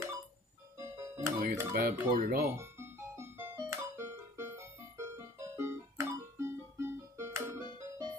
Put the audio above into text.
I don't think it's a bad port at all.